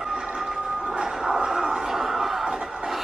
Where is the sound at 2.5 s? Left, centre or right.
Right.